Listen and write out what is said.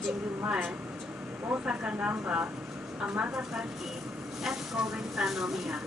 Jingumae, Osaka Namba, Amagasaki, and Kobe Sannomiya.